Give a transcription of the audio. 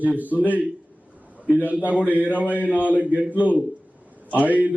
ఇస్తుంది. ఇదంతా కూడా 24 గంటలు 5.